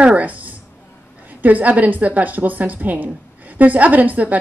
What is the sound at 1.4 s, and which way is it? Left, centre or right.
A woman's voice, right.